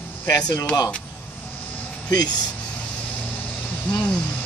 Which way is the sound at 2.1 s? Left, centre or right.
Left.